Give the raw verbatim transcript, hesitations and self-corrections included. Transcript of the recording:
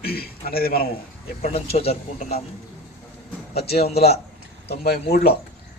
అనేది మనము ఎప్పటి నుంచో జరుపుకుంటున్నాము. పద్దెనిమిది వందల తొంభై మూడులో.